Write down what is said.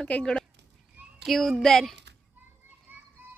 के गुड़ कि उधर।